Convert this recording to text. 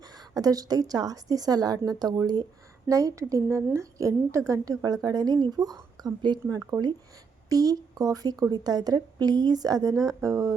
ಅದರ ಜೊತೆಗೆ ಜಾಸ್ತಿ ಸಲಾಡನ್ನ ತಗೊಳ್ಳಿ. ನೈಟ್ ಡಿನ್ನರ್ನ 8 ಗಂಟೆ ಒಳಗಡೆನೇ ನೀವು ಕಂಪ್ಲೀಟ್ ಮಾಡ್ಕೊಳ್ಳಿ. ಟೀ, ಕಾಫಿ ಕುಡಿತಾ ಇದ್ದರೆ ಪ್ಲೀಸ್ ಅದನ್ನು.